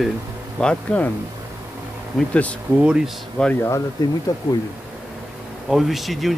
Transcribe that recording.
Bacana. Muitas cores variadas, tem muita coisa. Olha o vestidinho.